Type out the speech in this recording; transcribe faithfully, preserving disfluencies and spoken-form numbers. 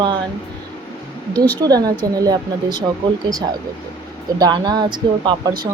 দুষ্টু ডানা চ্যানেলে আপনাদের সকলকে স্বাগত। তো ডানা আজকে ওর পাপার সঙ্গে।